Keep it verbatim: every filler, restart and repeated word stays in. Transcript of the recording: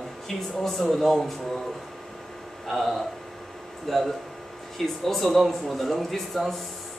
He's also known for uh, the he's also known for the long distance.